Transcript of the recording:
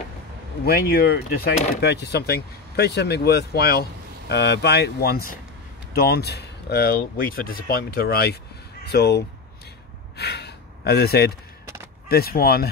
When you're deciding to purchase something, purchase something worthwhile, buy it once, don't wait for disappointment to arrive. So, as I said, this one.